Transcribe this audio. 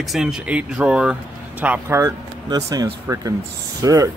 6-inch 8-drawer top cart. This thing is freaking sick.